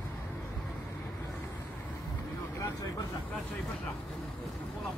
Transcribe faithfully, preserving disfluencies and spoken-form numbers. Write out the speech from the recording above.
Idemo kraća i brža, kraća i brža. Pola.